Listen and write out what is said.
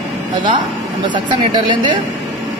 அதுதான் நம்ம சக்சன் ஹீட்டர்லேருந்து.